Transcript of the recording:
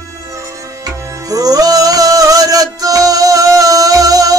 हो।